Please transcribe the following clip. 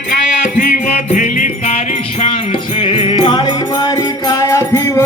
કાયાથી વધેલી તારી શાન છે. કાળી મારી કાયાથી.